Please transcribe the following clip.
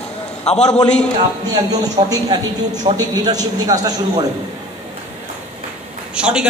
আবার বলি, আপনি একজন সঠিক অ্যাটিটিউড, সঠিক লিডারশিপ নিয়ে কাজটা শুরু করেন। সঠিক।